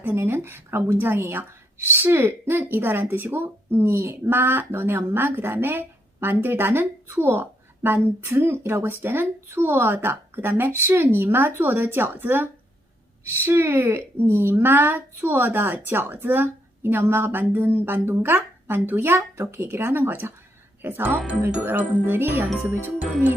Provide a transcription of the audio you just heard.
나타내는 그런 문장이에요. 是는 이다라는 뜻이고 你妈 너네 엄마, 그 다음에 만들다는 做, 만든이라고 했을 때는 做的, 그 다음에 是你妈做的饺子，是你妈做的饺子, 니네 엄마가 만든 만두인가? 만두야? 이렇게 얘기를 하는 거죠. 그래서 오늘도 여러분들이 연습을 충분히